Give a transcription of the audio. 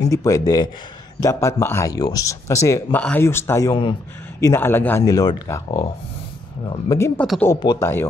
Hindi pwede. Dapat maayos. Kasi maayos tayong inaalagaan ni Lord kako. Maging patotoo po tayo.